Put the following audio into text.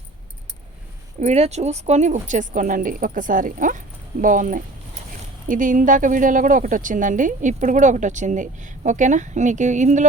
Video చూసుకొని book చేసుకోండి ఒక్కసారి. బాగున్నాయి. ఇది ఇందాక వీడియోలో కూడా ఒకటి వచ్చిందండి, ఇప్పుడు కూడా ఒకటి వచ్చింది. ఓకేనా? మీకు ఇందులో.